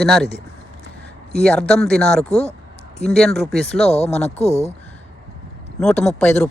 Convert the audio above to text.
Dinar ఇది. ఈ అర్ధం దినారుకు ఇండియన్ రూపీస్లో మనకు 135.